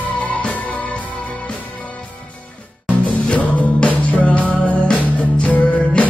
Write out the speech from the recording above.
Don't try turning.